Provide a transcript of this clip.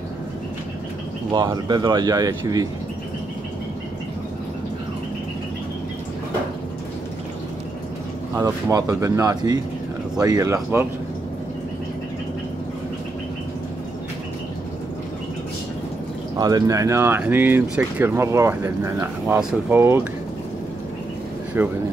ظاهر بذرة جاية كذي. هذا الطماط البناتي الصغير الأخضر. هذا النعناع هني مسكر مرة واحدة، النعناع واصل فوق. شوف هني.